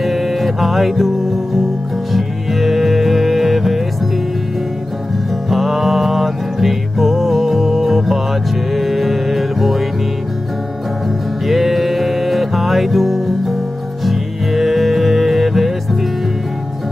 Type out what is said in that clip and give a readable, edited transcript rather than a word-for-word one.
Haiduc și e vestit, Andrei Popa cel voinic. E haiduc și e vestit.